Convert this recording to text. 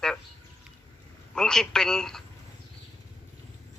แต่มันสิเป็น